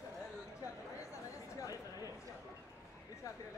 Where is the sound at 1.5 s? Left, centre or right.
Left.